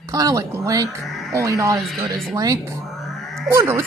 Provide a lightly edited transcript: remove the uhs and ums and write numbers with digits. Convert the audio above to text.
Kinda like Link, only not as good as Link. Wonder.